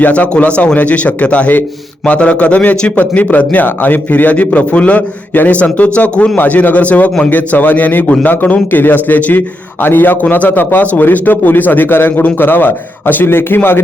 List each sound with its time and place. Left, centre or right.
0.0 s a man's voice: left